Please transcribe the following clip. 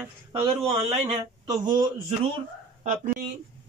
अगर वो ऑनलाइन है तो वो ज़रूर अपनी।